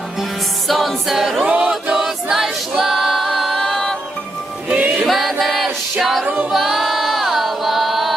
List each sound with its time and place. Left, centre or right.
0.7 s a capella: centre
1.5 s choir: right
1.9 s a capella: centre
4.7 s music: right
5.0 s music: centre
6.2 s music: right
6.5 s music: centre